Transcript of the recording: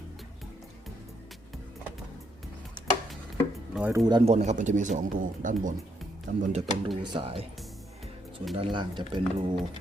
รอยรูด้านบนนะครับ มันจะมี2รูด้านบน ด้านบนจะเป็นรูสาย ส่วนด้านล่างจะเป็นรู